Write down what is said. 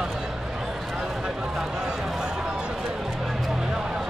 开关打开。